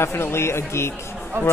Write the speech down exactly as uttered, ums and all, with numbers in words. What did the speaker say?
Definitely a geek. Oh,